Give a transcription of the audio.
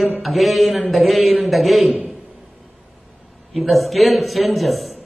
Again and again and again. If the scale changes,